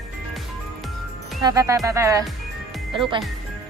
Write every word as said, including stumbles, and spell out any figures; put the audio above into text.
ไปไปไปไปไปไป ไปลูกไป